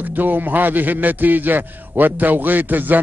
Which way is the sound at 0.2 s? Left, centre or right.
Right.